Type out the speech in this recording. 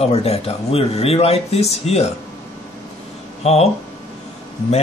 Our data. We rewrite this here. How?